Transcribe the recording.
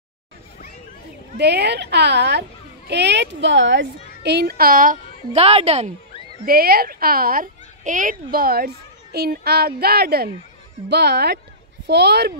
There are 8 birds in a garden. There are 8 birds in a garden, but 4